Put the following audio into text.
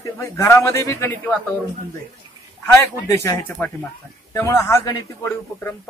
म्हणजे घरामध्ये बी गणिती वातावरण होऊन जाईल, हा एक उद्देश आहे ह्याच्या पाठीमागचा. त्यामुळे हा गणिती कोडी उपक्रम.